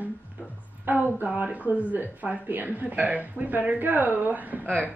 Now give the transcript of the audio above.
Books. Oh god, it closes at 5 p.m. Okay, we better go. Oh.